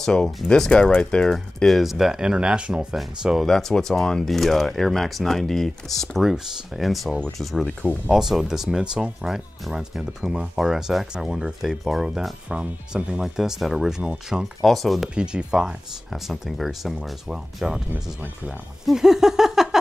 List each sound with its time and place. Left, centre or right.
0.0 s speech: centre
3.4 s speech: centre
12.4 s speech: centre
14.6 s speech: centre
15.1 s speech: centre
16.1 s speech: centre
18.9 s a sound: centre